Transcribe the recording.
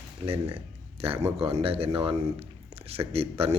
เล่นจากเมื่อก่อนได้แต่นอนสะกิดตอนนี้